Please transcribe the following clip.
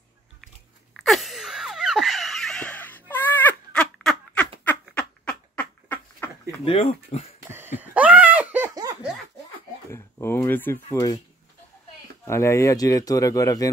Deu? Vamos ver se foi. Olha aí a diretora agora vendo.